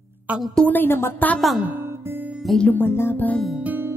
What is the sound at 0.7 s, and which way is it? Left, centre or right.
Speech, left.